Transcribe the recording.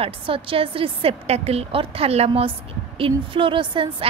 Such as receptacle or thalamus, inflorescence.